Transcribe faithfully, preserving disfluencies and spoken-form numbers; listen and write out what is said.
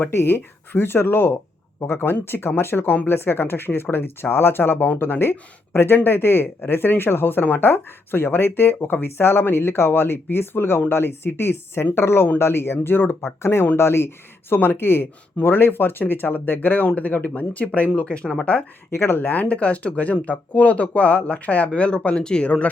కాబట్టి ఫ్యూచర్లో ఒక మంచి కమర్షియల్ కాంప్లెక్స్గా కన్స్ట్రక్షన్ చేసుకోవడానికి చాలా చాలా బాగుంటుందండి. ప్రజెంట్ అయితే రెసిడెన్షియల్ హౌస్ అనమాట. సో ఎవరైతే ఒక విశాలమైన ఇల్లు కావాలి, పీస్ఫుల్గా ఉండాలి, సిటీ సెంటర్లో ఉండాలి, ఎంజీ రోడ్ పక్కనే ఉండాలి, సో మనకి మురళీ ఫార్చ్యూన్కి చాలా దగ్గరగా ఉంటుంది కాబట్టి మంచి ప్రైమ్ లొకేషన్ అనమాట. ఇక్కడ ల్యాండ్ కాస్ట్ గజం తక్కువలో తక్కువ లక్ష యాభై వేల రూపాయల నుంచి రెండు లక్షల.